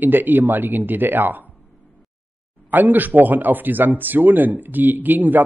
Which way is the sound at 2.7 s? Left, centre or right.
Right.